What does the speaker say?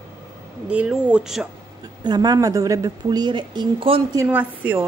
Di Lucio. La mamma dovrebbe pulire in continuazione.